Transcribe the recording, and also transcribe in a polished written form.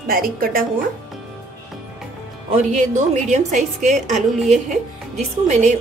बारीक कटा हुआ, और ये 2 मीडियम साइज के आलू लिए हैं जिसको मैंने